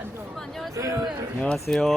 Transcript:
안녕하세요. 안녕하세요.